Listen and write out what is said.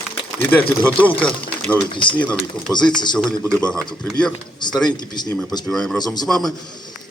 Іде підготовка, нові пісні, нові композиції. Сьогодні буде багато прем'єр. Старенькі пісні ми поспіваємо разом з вами.